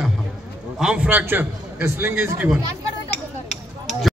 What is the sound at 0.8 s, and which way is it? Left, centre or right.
Speech, centre.